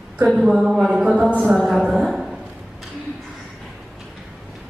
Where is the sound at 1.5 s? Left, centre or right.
Centre.